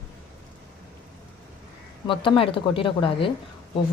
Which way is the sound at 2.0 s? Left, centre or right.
Left.